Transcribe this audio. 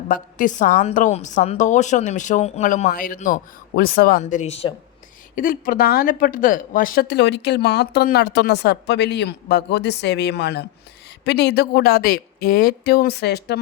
ഭക്തിസാന്ദ്രവും സന്തോഷ നിമിഷങ്ങളുമായിരുന്നു ഉത്സവ അന്തരീക്ഷം. ഇതിൽ പ്രധാനപ്പെട്ടത് വർഷത്തിലൊരിക്കൽ മാത്രം നടത്തുന്ന സർപ്പബലിയും ഭഗവതി സേവയുമാണ്. പിന്നെ ഇതുകൂടാതെ ഏറ്റവും ശ്രേഷ്ഠ.